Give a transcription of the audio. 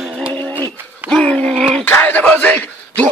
Keine Musik!